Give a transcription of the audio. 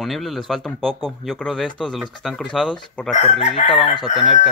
Les falta un poco. Yo creo de estos, de los que están cruzados, por la corridita vamos a tener que